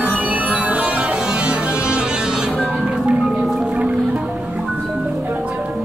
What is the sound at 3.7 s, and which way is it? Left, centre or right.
Music, centre.